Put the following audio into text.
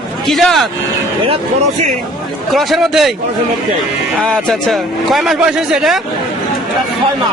কি জাত? এটা ক্রসিং। ক্রসের মধ্যেই? আচ্ছা আচ্ছা, কয় মাস বয়স হয়েছে এটা? 6 মাস।